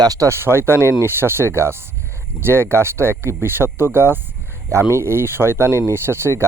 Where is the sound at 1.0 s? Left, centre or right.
Right.